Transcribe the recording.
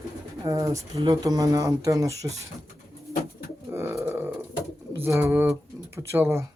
З прильоту в мене антенна щось почала.